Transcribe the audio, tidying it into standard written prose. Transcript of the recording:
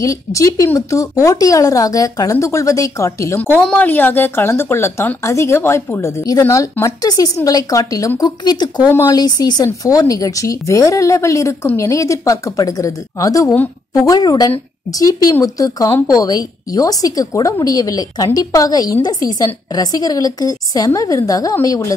GB முத்து போட்டியாளராக கலந்து கொள்வதை காட்டிலும் கோமாளியாக கலந்து கொள்ளத்தான் அதிக வாய்ப்பு உள்ளது. இதனால் மற்ற சீசன்களை காட்டிலும் cook with Comali season 4 நிகழ்ச்சி வேற லெவல் இருக்கும் என எதிர்பார்க்கப்படுகிறது. அதுவும் புகழுடன் ஜிபி முத்து காம்போவை யோசிக்க கூட முடியவில்லை. கண்டிப்பாக இந்த சீசன் ரசிகர்களுக்கு செம விருந்தாக அமைய உள்ளது.